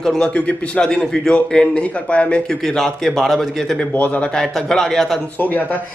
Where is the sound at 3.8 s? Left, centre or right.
Left.